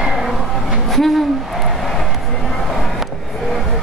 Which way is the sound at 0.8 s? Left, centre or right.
Centre.